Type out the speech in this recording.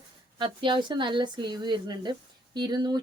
അത്യാവശ്യം നല്ല സ്ലീവ് വരുന്നുണ്ട്. 200.